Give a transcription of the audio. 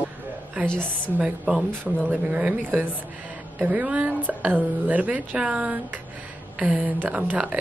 I just smoke bombed from the living room because everyone's a little bit drunk and I'm tired.